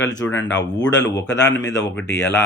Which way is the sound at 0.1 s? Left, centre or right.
Centre.